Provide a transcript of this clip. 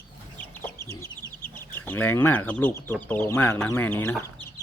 แข็งแรงมากครับลูกตัวโตมากนะแม่นี้นะ